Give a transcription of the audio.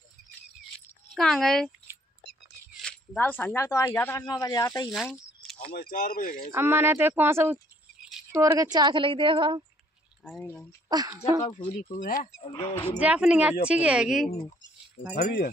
कहाँ गए? दाऊ संझा तो आई जाता, 8-9 बजे आता ही नहीं। हम 4 बजे गए। अम्मा ने तो कौन सा तोड़ के चाख लगी देखो। अरे नहीं। जब फूली खूब है। जब नहीं अच्छी हैगी। हरी है।